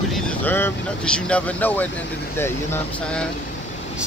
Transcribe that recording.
What he deserve, you know, because you never know at the end of the day, you know what I'm saying?